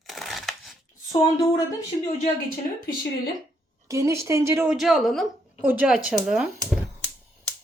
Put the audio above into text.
Soğan doğradım. Şimdi ocağa geçelim ve pişirelim. Geniş tencere ocağa alalım. Ocağı açalım.